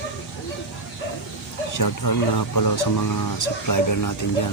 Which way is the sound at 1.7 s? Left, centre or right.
Left.